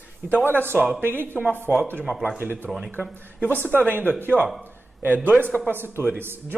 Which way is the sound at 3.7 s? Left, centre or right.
Right.